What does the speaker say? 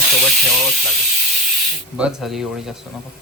सोबत ठेवावंच लागेल. बस झाली, एवढी जास्त नको.